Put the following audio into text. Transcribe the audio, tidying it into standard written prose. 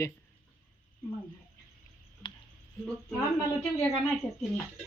मग अन्नाला ठेवले का नाही त्यात तिने?